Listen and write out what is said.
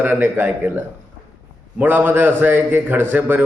परिवाराने काय केलं? मुळामध्ये असं आहे की खडसे परिवार.